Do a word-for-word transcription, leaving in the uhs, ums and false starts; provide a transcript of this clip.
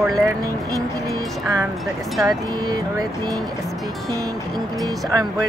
For learning English and study, reading, speaking English. I'm very